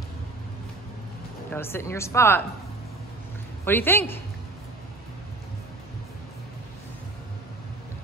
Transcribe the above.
Gotta sit in your spot. What do you think?